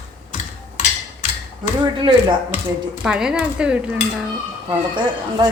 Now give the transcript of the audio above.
ഒരു വീട്ടിലും ഇല്ല ബക്കറ്റ്. പഴയ കാലത്തെ വീട്ടിലുണ്ടാവും. പണ്ടത്തെ.